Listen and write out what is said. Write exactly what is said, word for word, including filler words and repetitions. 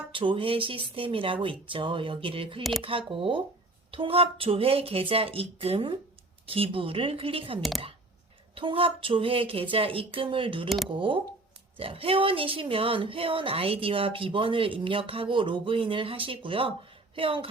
조회 시스템이라고 있죠. 여기를 클릭하고 통합조회 계좌 입금 기부를 클릭합니다. 통합조회 계좌 입금을 누르고 자, 회원이시면 회원 아이디와 비번을 입력하고 로그인을 하시고요. 회원